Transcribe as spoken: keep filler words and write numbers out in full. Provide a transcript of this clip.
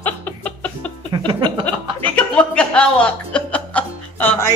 Ikaw maghahawak. Oh,